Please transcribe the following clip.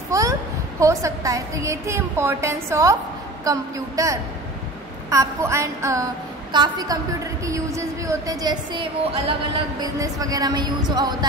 हो सकता है। तो ये थी importance of computer. आपको एंड काफ़ी कंप्यूटर के यूजेस भी होते हैं, जैसे वो अलग अलग बिजनेस वगैरह में यूज़ होता।